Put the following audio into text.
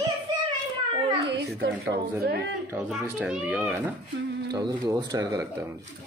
और ये इसी तरह ट्राउज़र भी स्टाइल दिया हुआ है ना, ट्राउज़र को और स्टाइल का लगता है मुझे।